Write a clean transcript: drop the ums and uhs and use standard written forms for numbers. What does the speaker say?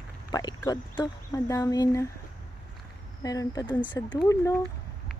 Paikot to. Madami na. Meron pa dun sa dulo.